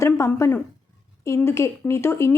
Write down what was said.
పంపను. ఇందుకే నీతో ఇన్ని.